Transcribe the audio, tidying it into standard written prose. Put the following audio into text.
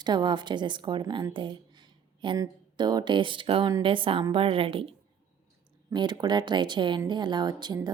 Stove off చేసేసుకోవడం అంతే. ఎంతో టేస్ట్గా ఉండే సాంబార్ రెడీ. మీరు కూడా ట్రై చేయండి, ఎలా వచ్చిందో.